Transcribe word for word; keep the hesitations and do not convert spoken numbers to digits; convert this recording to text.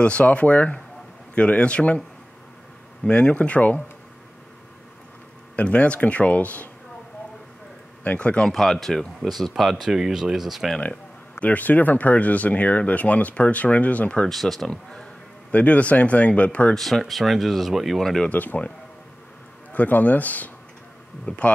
The software, go to Instrument, Manual Control, Advanced Controls, and click on Pod two. This is Pod two, usually is a Spanate. There's two different purges in here. There's one that's purge syringes and purge system. They do the same thing, but purge syringes is what you want to do at this point. Click on this. The pod